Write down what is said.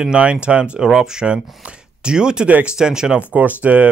9 times eruption. Due to the extension, of course, the